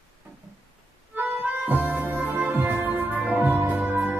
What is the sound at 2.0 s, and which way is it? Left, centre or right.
Music, right.